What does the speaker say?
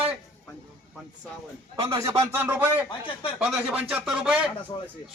55. 1555 रुपये, 1575 रुपये. 1600.